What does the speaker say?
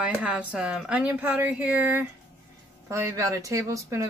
I have some onion powder here, probably about a tablespoon of